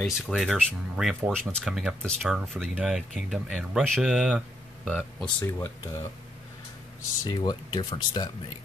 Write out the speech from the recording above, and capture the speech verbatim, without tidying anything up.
Basically, there's some reinforcements coming up this turn for the United Kingdom and Russia, but we'll see what uh, see what difference that makes.